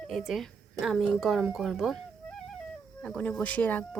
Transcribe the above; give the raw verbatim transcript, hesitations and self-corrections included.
এই যে আমি গরম করব, আগুনে বসিয়ে রাখবো।